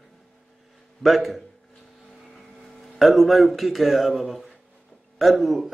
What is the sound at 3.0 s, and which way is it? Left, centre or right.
Speech, centre.